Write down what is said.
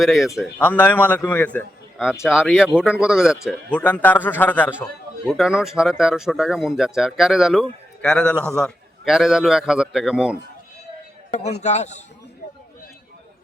বেড়ে গেছে। আমদামি মালের কমে গেছে। আচ্ছা, আর ইয়া ভুটান কত করে যাচ্ছে? ভুটান 1300, 1350। ভুটানও 1350 টাকা মন যাচ্ছে। আর ক্যারেজ আলু? ক্যারেজ আলু 1000। ক্যারেজ আলু 1000 টাকা মন। 50।